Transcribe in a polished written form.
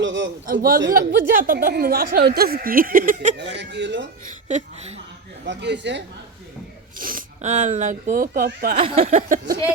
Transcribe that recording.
বললাম বুঝা তো তখন আশা হইতেছে কি। এলাকা কি হলো, বাকি হইছে। আল্লাহ গো কপা।